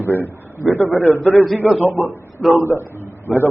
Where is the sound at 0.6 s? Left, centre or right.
Left.